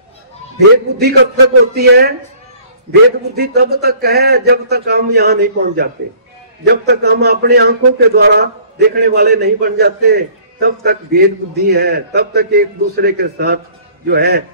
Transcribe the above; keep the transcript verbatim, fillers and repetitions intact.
भेद बुद्धि कब तक होती है? भेद बुद्धि तब तक है जब तक हम यहाँ नहीं पहुंच जाते, जब तक हम अपने आंखों के द्वारा देखने वाले नहीं बन जाते, तब तक भेद बुद्धि है, तब तक एक दूसरे के साथ जो है।